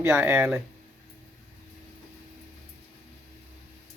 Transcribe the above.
ยาแอร์เลย